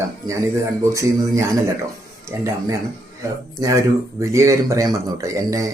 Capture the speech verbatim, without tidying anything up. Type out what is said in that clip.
ഞാനിത് അൺബോക്സ് ചെയ്യുന്നത് ഞാനല്ല കേട്ടോ, എന്റെ അമ്മയാണ്. ഞാനൊരു വലിയ കാര്യം പറയാൻ മറന്നു കേട്ടോ. എന്നെ.